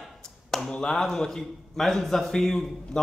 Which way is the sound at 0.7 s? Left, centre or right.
Centre.